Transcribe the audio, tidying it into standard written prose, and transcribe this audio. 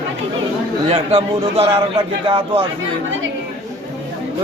একটা মুরগ আর আরেকটা গেটা তো আছে।